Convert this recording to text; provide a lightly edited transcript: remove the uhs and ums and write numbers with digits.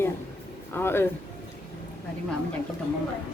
อ๋อเออ ว่าเด็กหน่อยมันอยากกินต้มมะม่า